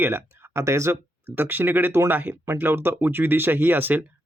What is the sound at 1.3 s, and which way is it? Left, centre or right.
Speech, right.